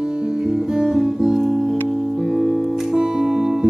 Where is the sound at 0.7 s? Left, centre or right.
Centre.